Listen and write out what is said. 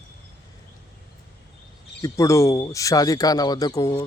ఇప్పుడు షాదీఖానా వద్దకు.